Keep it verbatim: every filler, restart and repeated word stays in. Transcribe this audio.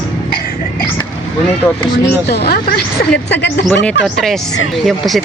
Bonito, tres kilos. Bonito. Ah, parang sagad-sagad. Bonito, tres. Yung pusit.